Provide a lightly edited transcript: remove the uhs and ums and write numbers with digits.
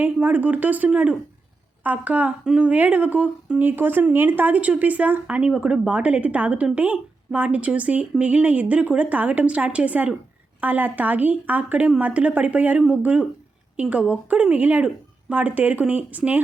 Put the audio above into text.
వాడు గుర్తొస్తున్నాడు. అక్క నువ్వేడవకు, నీకోసం నేను తాగి చూపిస్తా అని ఒకడు బాటిల్ ఎత్తి తాగుతుంటే వాడిని చూసి మిగిలిన ఇద్దరు కూడా తాగటం స్టార్ట్ చేశారు. అలా తాగి అక్కడే మత్తులో పడిపోయారు ముగ్గురు. ఇంకా ఒక్కడు మిగిలాడు. వాడు తేరుకుని స్నేహ.